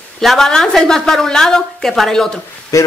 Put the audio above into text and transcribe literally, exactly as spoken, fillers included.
La balanza es más para un lado que para el otro. Pero